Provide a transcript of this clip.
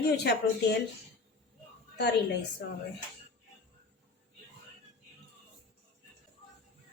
ગયું છે આપણું તેલ, તરી લઈશું હવે.